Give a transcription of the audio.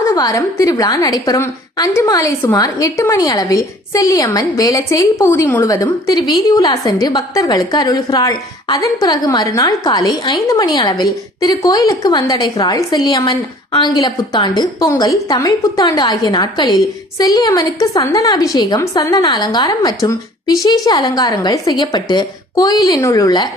வாரம் திருவிழா நடைபெறும். அன்று மாலை சுமார் 8 மணி அளவில் செல்லியம்மன் வேளச்சேரி பகுதி முழுவதும் திருவீதியுலா சென்று பக்தர்களுக்கு அருள்கிறாள். அதன் பிறகு மறுநாள் காலை 5 மணி அளவில் திருக்கோயிலுக்கு வந்தடைகிறாள் செல்லியம்மன். ஆங்கில புத்தாண்டு, பொங்கல், தமிழ் புத்தாண்டு ஆகிய நாட்களில் செல்லியம்மனுக்கு சந்தன அபிஷேகம், சந்தன அலங்காரம் மற்றும் விசேஷ அலங்காரங்கள் செய்யப்பட்டு கோயிலினுள் உள்ள